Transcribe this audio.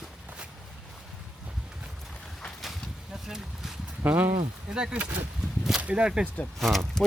হ্যাঁ। এটা একটা স্টেপ, এটা একটা স্টেপ। হ্যাঁ।